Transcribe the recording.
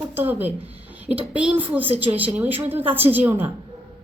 করতে হবে। এটা পেইনফুল সিচুয়েশন, ওই সময় তুমি কাছে যেও না।